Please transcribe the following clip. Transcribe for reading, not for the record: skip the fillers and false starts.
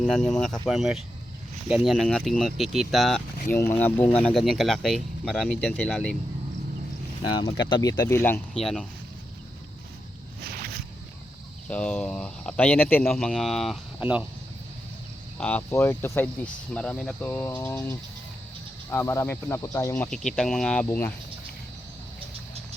Tingnan yung mga ka-farmers, ganyan ang ating makikita, yung mga bunga na ganyan kalaki. Marami dyan sa ilalim na magkatabi-tabi lang, yan oh. So atayin natin, no, mga ano 4 to 5 days, marami na po tayong makikitang mga bunga.